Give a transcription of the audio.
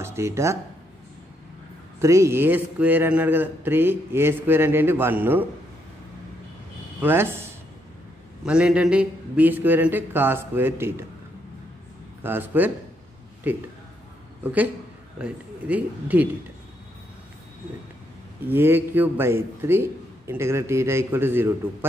Theta. Three a square అన్నాడు కదా, three ఏ square అంటే ఏంటి? వన్ ప్లస్ మళ్ళీ ఏంటండి? బి స్క్వేర్ అంటే cos square theta, cos square theta. Okay, right. ఇది d theta. A cube by three integral theta equal to zero to pi.